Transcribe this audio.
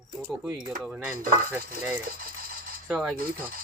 હું તો સુઈ ગયો તો નાઈન ધોઈને ફ્રેશ ડાયરેક્ટ 6 વાગે ઉઠ્યો.